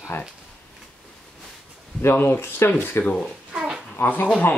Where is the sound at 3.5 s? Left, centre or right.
Centre.